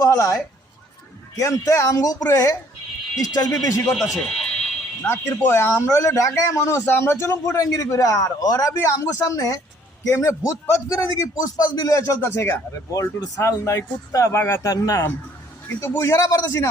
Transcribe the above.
হালায় কেমতে আমগো উপরে স্টাইল বি বেশি করতেছে। নাকির পয় আমরা হইলে ঢাকায় মানুষ, আমরা চলুন ফুটাঙ্গিরি করে, আর ওরা বি আমগো সামনে কেমনে ভূত পাত করে দেখি পুষ্পাস বিল হয়ে চলতেছে গা। আরে বল্টুর সাল নাই, কুত্তা বাগাতার নাম। কিন্তু বুঝারা পারতেছি না।